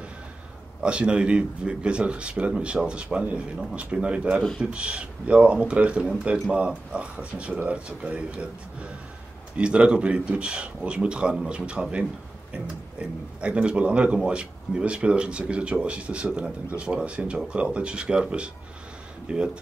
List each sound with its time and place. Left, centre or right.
0.8 s speech: centre